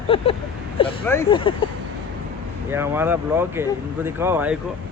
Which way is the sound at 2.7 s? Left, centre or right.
Centre.